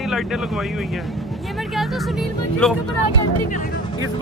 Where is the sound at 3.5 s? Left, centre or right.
Left.